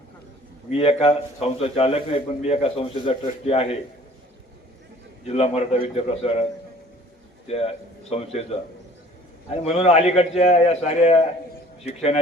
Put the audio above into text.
मी एका संस्था चालक नाही, पण मी एका संस्थेचा ट्रस्टी आहे, जिल्हा मराठा विद्याप्रसारक त्या संस्थेचा. आणि म्हणून अलीकडच्या या साऱ्या शिक्षणाच्या.